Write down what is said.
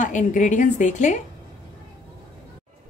Ingredients देख लें।